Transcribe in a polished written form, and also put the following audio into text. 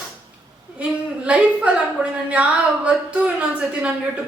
ಇನ್ ಲೈಫಲ್ಲಿ ಅನ್ಕೊಳ್ಳಿ, ನಾನು ಯಾವತ್ತೂ ಇನ್ನೊಂದ್ಸತಿ ನಾನು ಯೂಟ್ಯೂಬ್.